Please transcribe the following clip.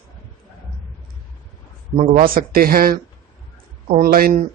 मंगवा सकते हैं। ऑनलाइन।